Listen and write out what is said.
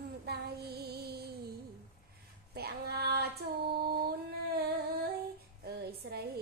ដៃពាក់ជូនអើយស្រី។